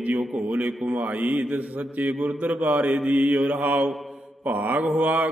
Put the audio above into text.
جیو گھول گھمائی تس سچے گر دربارے جیو۔ رہاؤ۔ بھاگ ہویا۔